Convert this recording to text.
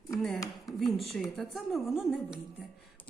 Не в інше, та саме воно не вийде.